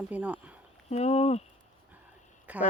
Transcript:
พี่น้อง โอ้ ขา